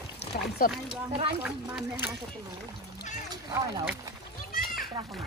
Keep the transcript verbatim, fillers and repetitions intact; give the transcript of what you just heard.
ខ្លាញ់សុទ្ធ រាញ់បាននេះហាសិបគីឡូអស់នៅត្រាស់។